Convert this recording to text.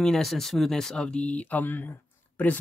And smoothness of the